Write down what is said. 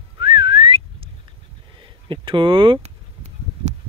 मिट्ठू।